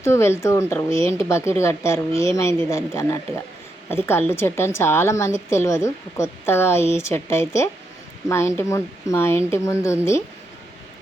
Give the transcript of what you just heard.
వెళ్తూ ఉంటారు, ఏంటి బకెట్ కట్టారు, ఏమైంది దానికి అన్నట్టుగా. అది కళ్ళు చెట్టు అని చాలామందికి తెలియదు. కొత్తగా ఈ చెట్టు అయితే మా ఇంటి ముందు ఉంది.